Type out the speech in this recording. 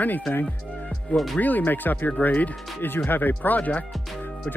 Anything, what really makes up your grade is you have a project, which